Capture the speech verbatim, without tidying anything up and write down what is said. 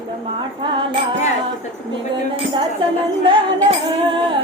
माठाला, मी ग नंदाचं नंदन.